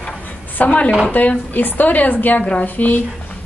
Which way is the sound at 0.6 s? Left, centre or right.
Left.